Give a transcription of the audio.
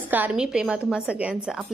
नमस्कार, मी प्रेमा तुम्हा सगळ्यांचं आपल्या.